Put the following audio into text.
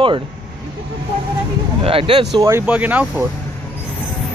You can record whatever you want. I did, so why are you bugging out for?